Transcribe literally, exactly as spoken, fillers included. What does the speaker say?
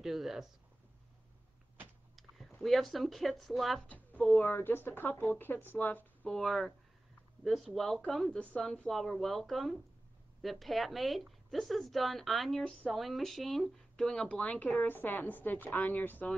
Do this. We have some kits left for, just a couple kits left for this welcome, the sunflower welcome that Pat made. This is done on your sewing machine, doing a blanket or a satin stitch on your sewing.